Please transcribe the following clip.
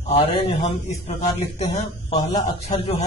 Orange हम इस प्रकार लिखते हैं। पहला अक्षर जो है।